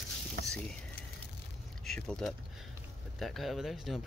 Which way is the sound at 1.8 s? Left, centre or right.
Centre.